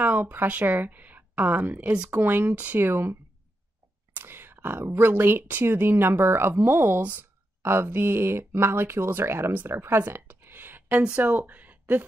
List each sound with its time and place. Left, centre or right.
0.0 s speech: right
2.8 s speech: right